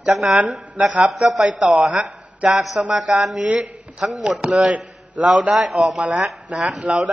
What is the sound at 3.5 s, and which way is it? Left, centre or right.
A man's voice, right.